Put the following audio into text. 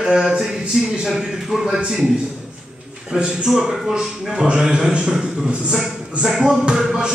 Це є цінність, архітектурна цінність. Значить, цього також немає. Женя, архітектурна. Закон передбачає.